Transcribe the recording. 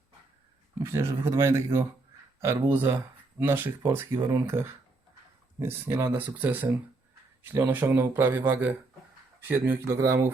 Myślę, że wyhodowanie takiego arbuza w naszych polskich warunkach jest nie lada sukcesem. Jeśli on osiągnął prawie wagę 7 kg.